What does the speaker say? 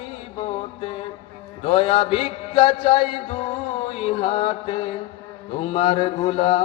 মুসিবতে, দয়া ভিক্ষা চাই দুই হাতে, তোমার গোলাম।